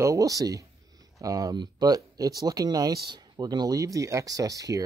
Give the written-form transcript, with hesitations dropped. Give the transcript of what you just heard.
So we'll see. But it's looking nice. We're going to leave the excess here.